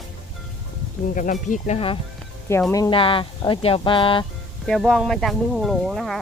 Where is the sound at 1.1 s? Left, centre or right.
Left.